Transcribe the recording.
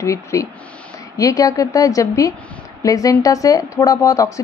Pituitary. ये क्या करता है, जब भी प्लेसेंटा से थोड़ा बहुत।